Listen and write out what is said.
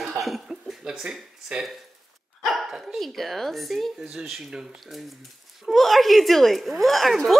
Lexi, sit. There you go, see? That's what she knows. What are you doing? What are